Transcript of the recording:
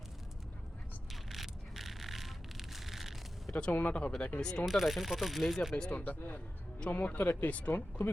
এটা হচ্ছে ওড়নাটা হবে। দেখেন স্টোনটা দেখেন কত গ্লেজি আপনার স্টোনটা, চমৎকার একটা স্টোন, খুবই।